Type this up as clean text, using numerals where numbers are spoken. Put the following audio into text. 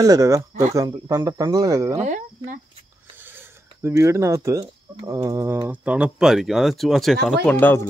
ഇത് വീടിനകത്ത് തണുപ്പായിരിക്കും. അത് തണുപ്പുണ്ടാവത്തില്ല.